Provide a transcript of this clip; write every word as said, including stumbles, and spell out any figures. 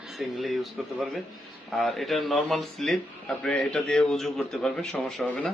সিঙ্গেলে use করতে পারবে। আর এটা নর্মাল স্লিপ, আপনি এটা দিয়ে উজু করতে পারবেন, সমস্যা হবে না।